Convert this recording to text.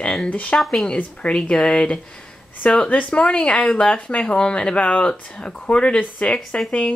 And the shopping is pretty good. So this morning I left my home at about 5:45, I think.